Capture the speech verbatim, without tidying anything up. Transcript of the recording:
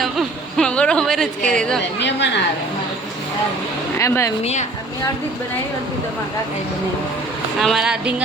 બરોબર જ કરી તો. મહેમાન આવે અમારે પછી. હા ભાઈ, મેં મેં અડધી જ બનાવી, અડધી તો મારા કાકાએ બનાવી. અમારા ઢીંગા.